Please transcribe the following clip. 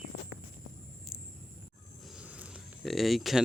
এইখানে।